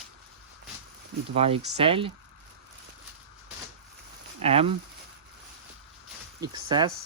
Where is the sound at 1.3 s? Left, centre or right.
Centre.